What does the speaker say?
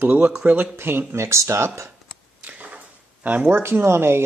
Blue acrylic paint mixed up. I'm working on a